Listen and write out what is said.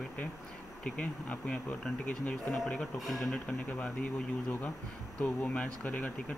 है, ठीक है। आपको यहाँ पर ऑथेंटिकेशन का यूज़ करना पड़ेगा, टोकन जनरेट करने के बाद ही वो यूज़ होगा, तो वो मैच करेगा, ठीक है।